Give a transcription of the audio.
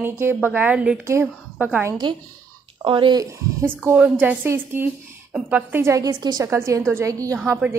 यानी कि बगैर लिड के पकाएंगे और इसको जैसे इसकी पकती जाएगी इसकी शक्ल चेंज हो जाएगी। यहाँ पर।